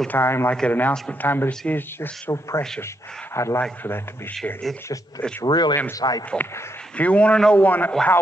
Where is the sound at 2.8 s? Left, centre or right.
Left.